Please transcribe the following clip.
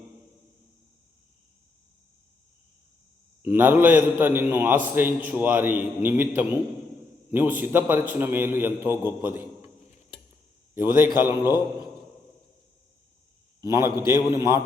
నరుల ఎదుట నిన్ను ఆశ్రయించు వారి నిమిత్తము నీవు సిద్ధపరిచిన మేలు ఎంతో గొప్పది. ఈ ఉదయకాలంలో మనకు దేవుని మాట.